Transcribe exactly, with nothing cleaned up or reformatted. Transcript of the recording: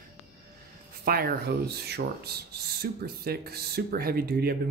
Fire hose shorts. Super thick, super heavy duty. I've been